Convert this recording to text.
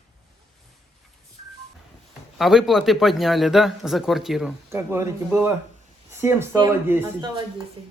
А выплаты подняли, да, за квартиру? Как вы говорите, было 7, стало 10. А стало 10.